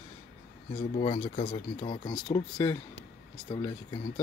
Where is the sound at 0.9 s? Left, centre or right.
Left.